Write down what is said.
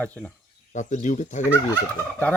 আছে না। রাতে ডিউটি থাকেনি বিএসএফ? তারা।